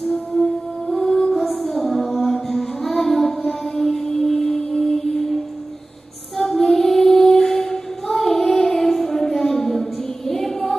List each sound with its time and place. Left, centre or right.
0.1 s music: centre
6.3 s female singing: centre